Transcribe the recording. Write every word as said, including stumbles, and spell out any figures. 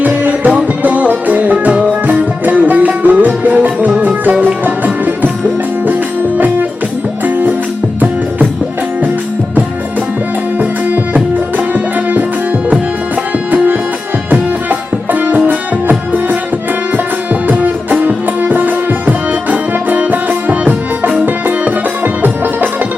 দ্বন্দ্ব কেন, কেউ হিন্দু কেউ মুসলমান।